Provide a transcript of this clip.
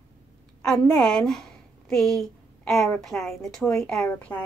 And then the aeroplane, the toy aeroplane.